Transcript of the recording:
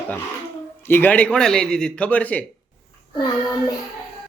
કામ. એ ગાડી કોણે લઈ દીધી ખબર છે? મારા મમ્મી.